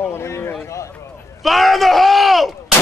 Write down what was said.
Fire in the hole!